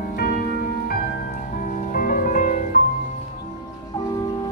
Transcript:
(no speech)